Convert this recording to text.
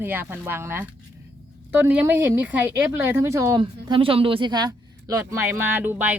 พญาพันวังนะ ต้นนี้ยังไม่เห็นมีใคร F เลยท่านผู้ชม ท่านผู้ชมดูสิคะหลอดใหม่มาดูใบ